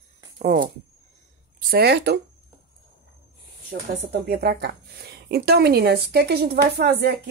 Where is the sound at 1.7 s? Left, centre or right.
Right.